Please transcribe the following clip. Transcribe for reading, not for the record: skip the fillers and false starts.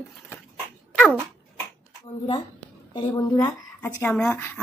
বন্ধুরা, আজকে আমরা।